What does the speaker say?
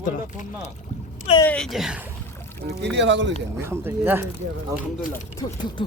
এই যে। কি নিয়ে পাগল হয়েছেন? আলহামদুলিল্লাহ। আলহামদুলিল্লাহ।